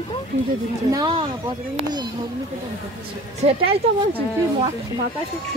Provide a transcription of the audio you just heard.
পুজো দিচ্ছে না, বজরংবলী ভগ্নি প্রদান করছে। সেটাই তো বলছি, কি মাথা।